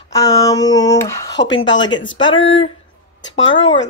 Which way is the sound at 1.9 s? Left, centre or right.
Left.